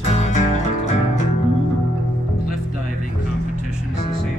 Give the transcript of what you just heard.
Cliff diving competitions this evening.